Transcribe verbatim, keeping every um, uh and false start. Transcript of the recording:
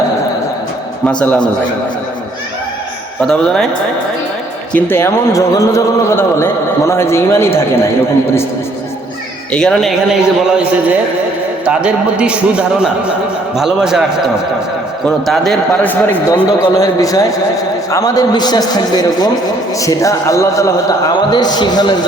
মাসালা অনুযায়ী। কথা বোঝা নাই? কিন্তু এমন জঘন্য জঘন্য কথা বলে, মনে হয় যে ইমানই থাকে না, এরকম পরিস্থিতি। এই কারণে এখানে এই যে বলা হয়েছে যে তাদের প্রতি সুধারণা, ভালোবাসা রাখতে হবে। কোনো তাদের পারস্পরিক দ্বন্দ্ব কলহের বিষয় আমাদের বিশ্বাস থাকবে এরকম, সেটা আল্লাহ তাআলা হয়তো আমাদের শিখানোর।